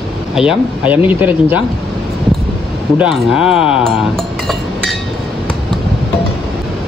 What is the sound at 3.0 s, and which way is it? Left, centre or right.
Speech, centre.